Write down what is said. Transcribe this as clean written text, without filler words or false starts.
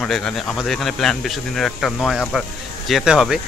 আমাদের এখানে প্ল্যান বেশি দিনের একটা নয়, আবার যেতে হবে।